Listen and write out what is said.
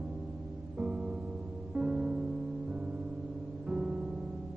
(no speech)